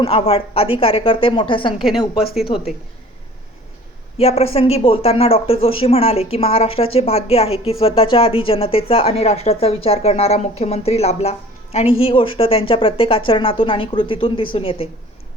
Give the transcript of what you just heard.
आव्हाड आदी कार्यकर्ते मोठ्या संख्येने उपस्थित होते. याप्रसंगी बोलताना डॉ. जोशी म्हणाले की, महाराष्ट्राचे भाग्य आहे की स्वतःच्या आधी जनतेचा आणि राष्ट्राचा विचार करणारा मुख्यमंत्री लाभला आणि ही गोष्ट त्यांच्या प्रत्येक आचरणातून आणि कृतीतून दिसून येते.